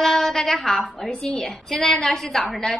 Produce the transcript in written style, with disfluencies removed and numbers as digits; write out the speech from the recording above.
Hello，大家好，我是新野。现在呢是早上的。